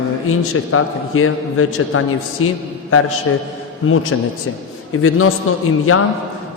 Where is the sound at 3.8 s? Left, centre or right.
Left.